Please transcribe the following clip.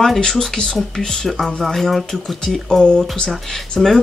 Les choses qui sont plus en variante côté or, tout ça, ça me met.